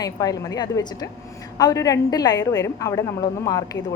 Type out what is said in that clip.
നൈഫായാലും മതി. അത് വെച്ചിട്ട് ആ ഒരു 2 ലെയർ വരും, അവിടെ നമ്മളൊന്ന് മാർക്ക് ചെയ്ത്.